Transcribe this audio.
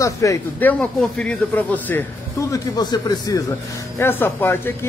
Tá feito, dê uma conferida para você, tudo que você precisa. Essa parte aqui.